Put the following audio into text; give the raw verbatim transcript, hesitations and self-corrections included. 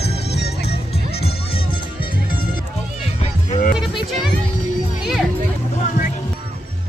Take a picture? Here.